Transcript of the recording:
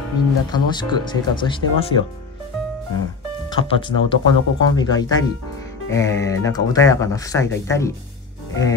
みんな楽しく生活してますよ。うん。活発な男の子コンビがいたり、なんか穏やかな夫妻がいたり、